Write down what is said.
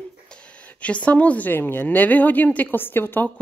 Že samozřejmě nevyhodím ty kosti od toho.